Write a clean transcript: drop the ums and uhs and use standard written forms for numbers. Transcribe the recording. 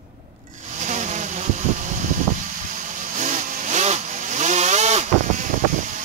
(no speech)